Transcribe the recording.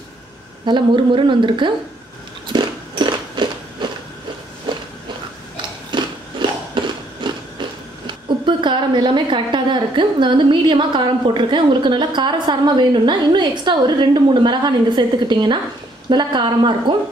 நல்லா மொறு மொறுன்னு வந்திருக்கு. உப்பு காரம் எல்லாமே கரெக்டாக தான் இருக்குது. நான் வந்து மீடியமாக காரம் போட்டிருக்கேன். உங்களுக்கு நல்லா காரசாரமாக வேணும்னா இன்னும் எக்ஸ்ட்ரா ஒரு 2-3 மிளகாய் நீங்கள் சேர்த்துக்கிட்டிங்கன்னா நல்லா காரமாக இருக்கும்.